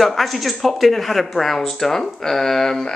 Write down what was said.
I've actually just popped in and had a brows done.